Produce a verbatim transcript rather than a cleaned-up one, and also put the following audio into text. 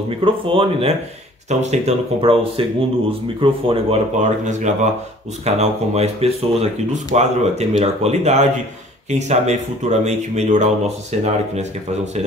Microfones, né? Estamos tentando comprar o segundo os microfones agora para a hora que nós gravar os canal com mais pessoas aqui dos quadros, vai ter melhor qualidade. Quem sabe aí futuramente melhorar o nosso cenário, que nós queremos fazer um cenário.